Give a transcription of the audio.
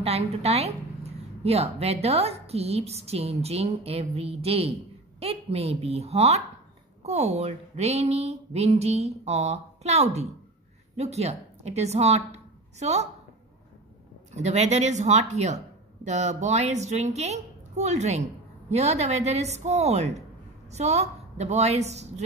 Time to time. Here, weather keeps changing every day. It may be hot, cold, rainy, windy or cloudy. Look here, it is hot. So, the weather is hot here. The boy is drinking cool drink. Here the weather is cold. So, the boy is